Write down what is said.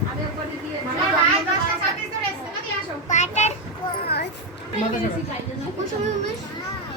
আমার ভাই 10টা 26 ধরে এসেছে, আসো।